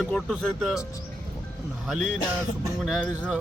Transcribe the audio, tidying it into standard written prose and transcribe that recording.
Court ಸಹಿತ ಹಾಲಿ supreme ನ್ಯಾಯಾಧೀಶ.